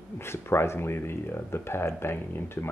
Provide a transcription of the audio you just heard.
Surprisingly, the pad banging into my